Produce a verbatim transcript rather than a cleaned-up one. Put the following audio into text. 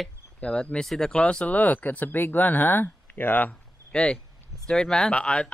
Okay, let me see the closer look. It's a big one, huh? Yeah. Okay, let's do it, man. But I.